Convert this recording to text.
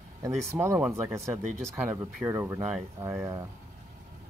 And these smaller ones, like I said, they just kind of appeared overnight. I